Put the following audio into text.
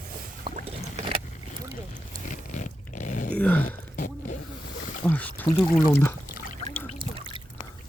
아씨, 돌 들고 올라온다.